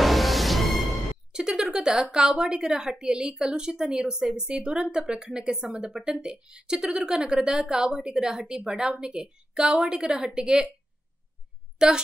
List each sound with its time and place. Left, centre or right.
0.0 s music: centre
1.3 s a woman's voice: centre
11.8 s a woman's voice: centre